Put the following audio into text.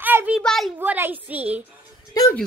Everybody what I see. Don't you.